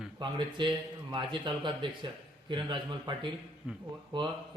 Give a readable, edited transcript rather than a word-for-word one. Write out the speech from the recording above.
काँग्रेसचे माजी तालुकाध्यक्ष किरण राजमल पाटील व.